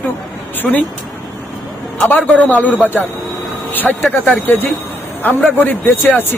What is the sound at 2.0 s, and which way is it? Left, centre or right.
A man's voice, left.